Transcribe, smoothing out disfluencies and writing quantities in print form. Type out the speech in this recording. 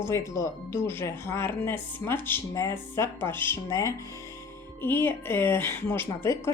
Повидло дуже гарне, смачне, запашне і можна використати.